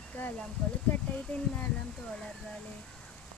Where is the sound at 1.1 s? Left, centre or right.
Left.